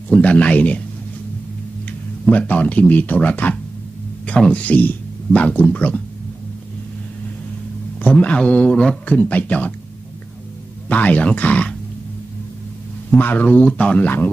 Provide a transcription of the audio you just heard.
คุณดนัยเนี่ย เมื่อตอนที่มีโทรทัศน์ ช่อง 4บางขุนพรหม ผมเอารถขึ้นไปจอด ใต้หลังคา มารู้ตอนหลัง